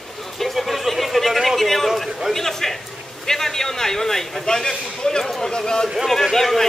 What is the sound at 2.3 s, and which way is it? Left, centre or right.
A man's voice, centre.